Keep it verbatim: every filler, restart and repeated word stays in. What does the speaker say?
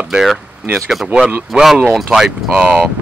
There. And it's got the welded on type uh,